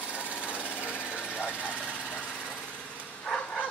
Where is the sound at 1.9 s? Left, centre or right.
Left.